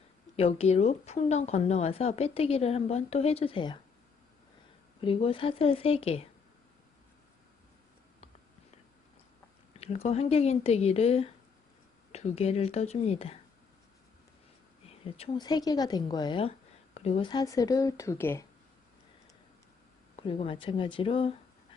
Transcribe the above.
여기로 풍덩 건너가서 빼뜨기를 한번 또 해주세요. 그리고 사슬 3개, 그리고 한길긴뜨기를 2개를 떠줍니다. 총 3개가 된 거예요. 그리고 사슬을 2개, 그리고 마찬가지로.